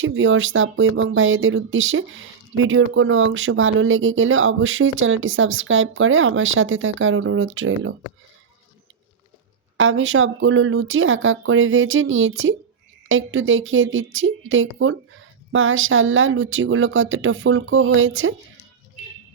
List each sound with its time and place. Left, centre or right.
0.0 s speech: right
9.7 s speech: right